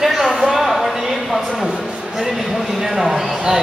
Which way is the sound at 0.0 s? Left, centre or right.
Centre.